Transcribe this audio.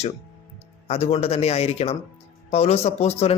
അതുകൊണ്ട് തന്നെയായിരിക്കണം പൗലോസ് അപ്പോസ്തലൻ.